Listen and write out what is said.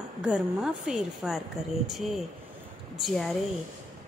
ઘરમાં ફેરફાર કરે છે. જ્યારે.